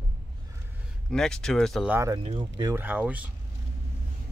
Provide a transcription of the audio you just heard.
Next to us, a lot of new built house.